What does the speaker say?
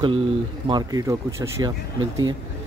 Local market और कुछ अशिया मिलती हैं।